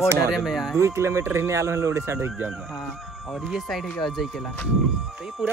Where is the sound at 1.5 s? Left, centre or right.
Right.